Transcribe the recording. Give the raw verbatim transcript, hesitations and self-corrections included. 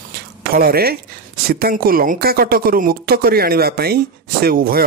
ଫଳରେ ସୀତାଙ୍କୁ ଲଙ୍କା କଟକରୁ ମୁକ୍ତ କରି ଆଣିବା ପାଇଁ ସେ ଉଭୟ।